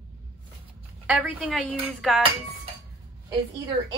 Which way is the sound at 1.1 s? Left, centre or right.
Centre.